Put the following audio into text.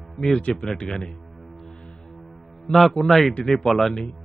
మీరు చెప్పినట్టుగానే నాకున్న ఇంటిని పొలాన్ని